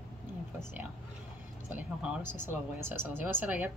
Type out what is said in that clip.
Y pues ya. Se le dijo, ahora sí se los voy a hacer. Se los iba a hacer ayer.